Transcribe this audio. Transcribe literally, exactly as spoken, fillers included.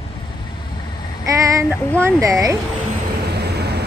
And one day,